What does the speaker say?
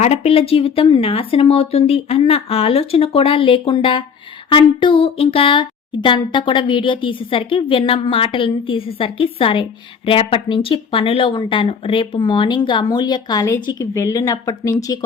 ఆడపిల్ల జీవితం నాశనం అవుతుంది అన్న ఆలోచన కూడా లేకుండా అంటూ ఇంకా ఇదంతా కూడా వీడియో తీసేసరికి, విన్న మాటలన్నీ తీసేసరికి, సరే రేపటి నుంచి పనిలో ఉంటాను, రేపు మార్నింగ్ అమూల్య కాలేజీకి వెళ్ళినప్పటి నుంచి.